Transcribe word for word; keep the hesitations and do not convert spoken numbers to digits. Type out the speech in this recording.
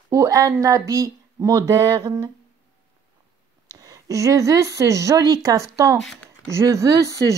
Ou un habit moderne. Je veux ce joli caftan. Je veux ce.